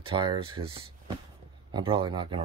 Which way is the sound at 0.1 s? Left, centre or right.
Centre.